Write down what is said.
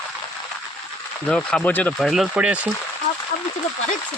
જો ખાબોચિયો તો ભરેલો જ પડ્યો છે. આ ભરે જ છે.